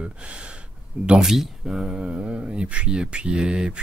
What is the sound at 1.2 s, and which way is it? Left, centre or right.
Speech, centre.